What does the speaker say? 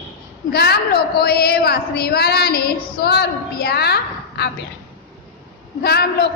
ગામ લોકોએ વાંસળીવાળાને 100 રૂપિયા આપ્યા. ગામ લોકો.